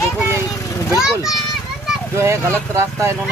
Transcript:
देखो ये बिल्कुल जो है गलत रास्ता इन्होंने।